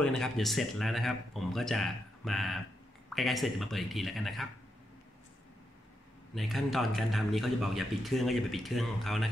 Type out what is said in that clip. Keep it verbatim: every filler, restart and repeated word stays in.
เลยนะครับ เดี๋ยวเสร็จแล้วนะครับ ผมก็จะมาใกล้ๆเสร็จจะมาเปิดอีกทีแล้วกันนะครับ ในขั้นตอนการทำนี้เขาจะบอกอย่าปิดเครื่องก็อย่าไปปิดเครื่องของเขานะ